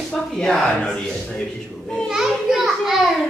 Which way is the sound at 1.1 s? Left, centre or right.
Centre.